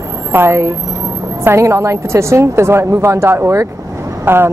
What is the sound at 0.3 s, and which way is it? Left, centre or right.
A woman's voice, right.